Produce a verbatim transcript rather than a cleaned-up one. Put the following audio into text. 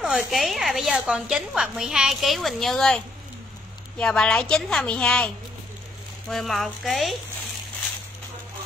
mười ký rồi, bây giờ còn chín hoặc mười hai ký Quỳnh Như ơi. Giờ bà lấy chín hay mười hai? mười một ký.